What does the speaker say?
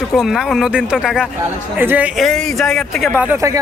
কম না, অন্যদিন তো কাকা এই যে এই জায়গার থেকে বাধা থাকে।